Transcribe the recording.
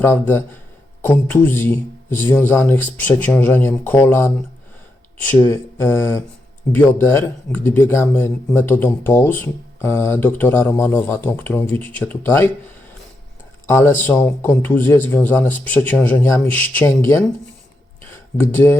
Naprawdę kontuzji związanych z przeciążeniem kolan czy bioder, gdy biegamy metodą POSE doktora Romanowa, tą, którą widzicie tutaj, ale są kontuzje związane z przeciążeniami ścięgien, gdy